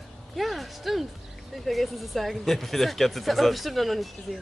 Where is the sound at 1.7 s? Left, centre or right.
Centre.